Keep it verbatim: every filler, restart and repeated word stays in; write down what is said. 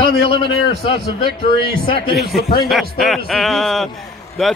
On the Eliminator, that's a victory. Second is the Pringles, third is the Houston. That's